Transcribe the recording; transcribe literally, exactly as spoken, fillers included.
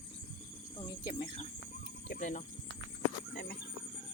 ตรงนี้เก็บไหมคะ เก็บเลยเนาะ ได้ไหม